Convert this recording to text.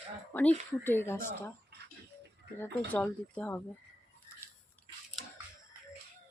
অনেক ফুটে এই গাছটা, এটাতে জল দিতে হবে।